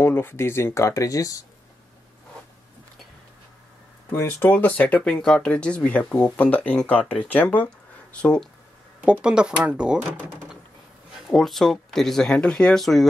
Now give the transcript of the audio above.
All of these ink cartridges. To install the setup ink cartridges, we have to open the ink cartridge chamber. So open the front door. Also there is a handle here, so you